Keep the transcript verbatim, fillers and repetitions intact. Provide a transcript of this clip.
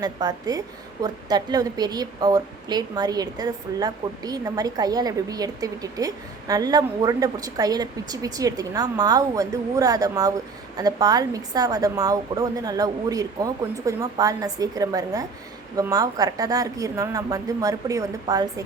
பார்த்து ஒரு தட்டில் வந்து பெரிய ஒரு பிளேட் மாதிரி எடுத்து அதை ஃபுல்லாக கொட்டி இந்த மாதிரி கையால் இப்படி இப்படி எடுத்து விட்டுட்டு நல்லா உருண்டை பிடிச்சி கையில் பிச்சு பிச்சு எடுத்திங்கன்னா மாவு வந்து ஊறாத மாவு, அந்த பால் மிக்ஸ் ஆகாத மாவு கூட வந்து நல்லா ஊறி இருக்கும். கொஞ்சம் கொஞ்சமாக பால் நான் சேர்க்குறேன் பாருங்கள். இப்போ மாவு கரெக்டாக தான் இருக்குது. இருந்தாலும் நம்ம வந்து மறுபடியும் வந்து பால் சேர்க்க.